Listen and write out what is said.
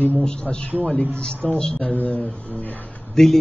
Démonstration à l'existence d'un délai.